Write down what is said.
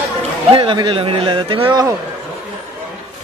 Mírela, mírela, mírela, la tengo debajo.